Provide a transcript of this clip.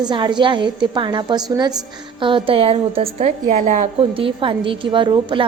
झाड जे आहे ते पानापासूनच तयार होत असतं. याला कोणतीही फांदी किंवा रोप.